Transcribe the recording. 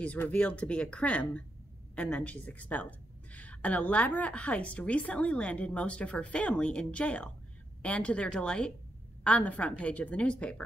She's revealed to be a crim, and then she's expelled. An elaborate heist recently landed most of her family in jail, and to their delight, on the front page of the newspaper.